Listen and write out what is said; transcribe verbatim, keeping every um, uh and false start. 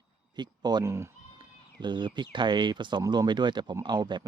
พริกป่น หรือพริกไทยผสมรวมไปด้วยแต่ผมเอาแบบ